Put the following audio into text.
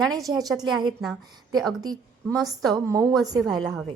जे ह्याच्यातले आहेत ना ते अगदी मस्त मऊ असे व्हायला हवे.